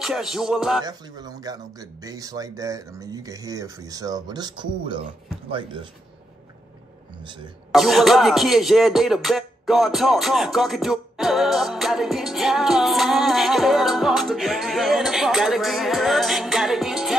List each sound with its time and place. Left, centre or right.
0.0 s music: centre
0.8 s speech: centre
7.7 s a sound: centre